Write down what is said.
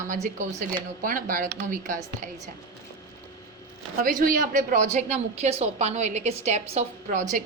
સામાજિક કૌશલ્યનો પણ બાળકનો વિકાસ થાય છે. હવે જોઈએ આપણે પ્રોજેક્ટના મુખ્ય સોપાનો, એટલે કે steps of project.